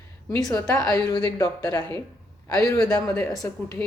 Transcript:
मी स्वतः आयुर्वेदिक डॉक्टर आहे. आयुर्वेदामध्ये असं कुठेही